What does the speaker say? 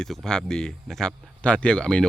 สุขภาพดีนะครับ ถ้าเทียบกับอะมิโน